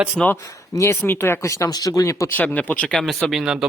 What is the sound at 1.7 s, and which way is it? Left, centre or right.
Speech, left.